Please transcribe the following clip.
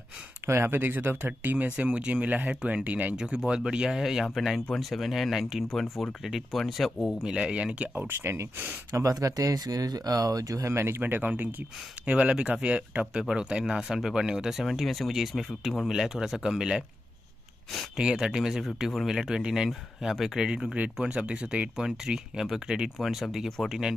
तो यहाँ पे देख सकते हो 30 में से मुझे मिला है 29, जो कि बहुत बढ़िया है। यहाँ पे 9.7 है, 19.4 क्रेडिट पॉइंट्स है, ओ मिला है, यानी कि आउटस्टैंडिंग। अब बात करते हैं जो है मैनेजमेंट अकाउंटिंग की। ये वाला भी काफ़ी टफ पेपर होता है, इतना आसान पेपर नहीं होता। 70 में से मुझे इसमें 54 मिला है, थोड़ा सा कम मिला है, ठीक है। 30 में से 54 मिला, 29 यहाँ पे credit grade points आप देख सकते हो 8.3, यहाँ पे क्रेडिट पॉइंट्स आप देखिए 49।